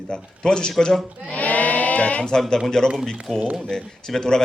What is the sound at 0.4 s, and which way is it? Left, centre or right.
Speech, centre.